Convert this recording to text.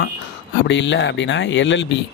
அப்படி இல்லை அப்படின்னா எல்எல்பி.